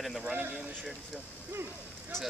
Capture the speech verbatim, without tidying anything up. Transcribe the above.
In the running game this year, do you feel?